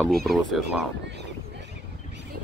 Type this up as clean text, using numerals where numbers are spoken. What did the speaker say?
Lua pra vocês lá, ó.